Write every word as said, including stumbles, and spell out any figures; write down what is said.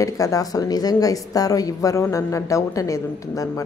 కదా, అసలు నిజంగా ఇస్తారో ఇవ్వరో నన్న డౌట్ అనేది ఉంటుందన్నమాట.